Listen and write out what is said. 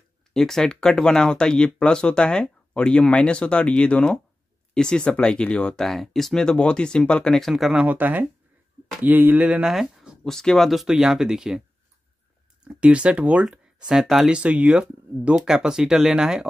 एक side cut बना होता है, ये प्लस होता है और ये माइनस होता है और ये दोनों इसी सप्लाई के लिए होता है। इसमें तो बहुत ही सिंपल कनेक्शन करना होता है, ये ले लेना है। उसके बाद दोस्तों यहाँ पे देखिए 63 वोल्ट 4700 UF दो कैपेसिटर लेना है।